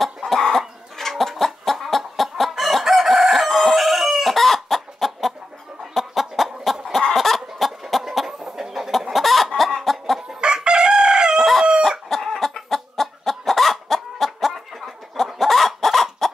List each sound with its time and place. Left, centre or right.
0.2 s chicken: left
0.6 s chicken: centre
8.9 s chicken: centre
10.4 s chicken: right
12.1 s chicken: centre